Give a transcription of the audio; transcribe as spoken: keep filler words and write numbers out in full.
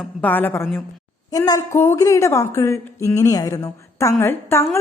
ബാല പറഞ്ഞു. എന്നാൽ കോകിലയുടെ വാക്കുകൾ ഇങ്ങനെയായിരുന്നു: തങ്ങൾ തങ്ങൾ.